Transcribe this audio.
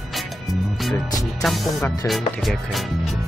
그 진짬뽕 같은 되게 그.